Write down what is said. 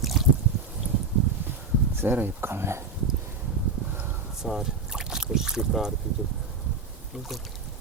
Це рибка, бля. Цар. Почти карпі тут. Ну, так.